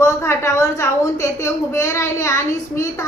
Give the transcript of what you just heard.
व घाटावर जाऊन तेथे उभे राहिले आणि स्मित.